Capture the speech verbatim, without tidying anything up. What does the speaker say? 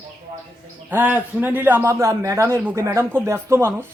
হ্যাঁ, শুনে নিলে আমার ম্যাডামের মুখে, ম্যাডাম খুব ব্যস্ত মানুষ।